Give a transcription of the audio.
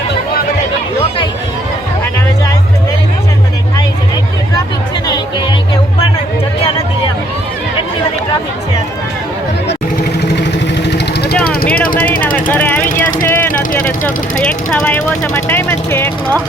બધા રોકાઈ ગઈ અને હવે જો આઈસ્ક્રીમ લઈ લીધી છે ને બધા ખાય છે. એટલી ટ્રાફિક છે ને કે અહીં કે ઉપરનો જગ્યા નથી એમ, એટલી બધી ટ્રાફિક છે. તો જો મેળો કરીને હવે ઘરે આવી ગયા છે ને અત્યારે જો 1 થવા આવ્યો છે, અમારે ટાઈમ જ છે 1નો.